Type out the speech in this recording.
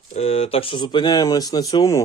Так що зупиняємось на цьому.